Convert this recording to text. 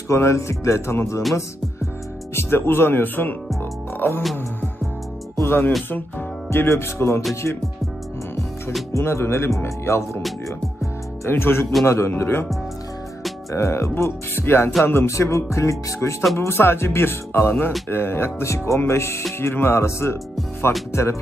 Psikanalitikle tanıdığımız, işte uzanıyorsun, uzanıyorsun, geliyor psikoloğun teki, çocukluğuna dönelim mi yavrum diyor. Seni çocukluğuna döndürüyor. Bu yani tanıdığımız şey bu klinik psikoloji. Tabii bu sadece bir alanı. Yaklaşık 15-20 arası farklı terapi.